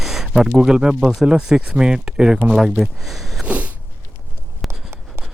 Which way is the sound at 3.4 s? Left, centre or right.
Right.